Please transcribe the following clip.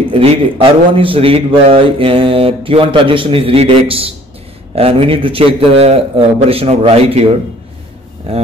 Read R1 is read by T1 transaction is read X, and we need to check the operation of write here.